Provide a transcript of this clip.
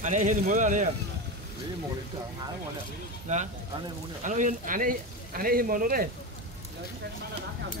ဢၼ်ၼႆႉ ႁဵတ်းမူတ်းယဝ်ႉၼႆႉ။ ၼႃႇ ဢၼ်ၼႆႉ ႁဵတ်းမူတ်းယဝ်ႉၼႆႉ။